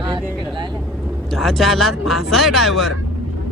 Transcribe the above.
त्याला फासा आहे ड्रायव्हर.